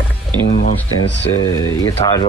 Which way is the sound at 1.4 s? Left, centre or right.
Centre.